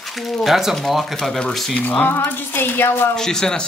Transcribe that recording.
Cool. That's a mock if I've ever seen one. Uh-huh, just a yellow. She sent us